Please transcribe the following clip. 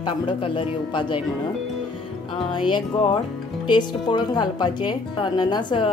तांबडो कलर येवपा जाय म्हणून. हे गोड टेस्ट पळोवन घालपाचें. अननस.